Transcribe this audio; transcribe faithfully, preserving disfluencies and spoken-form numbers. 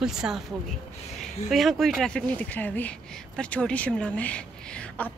बिल्कुल साफ़ हो गई। तो यहाँ कोई ट्रैफिक नहीं दिख रहा है अभी, पर छोटी शिमला में आप।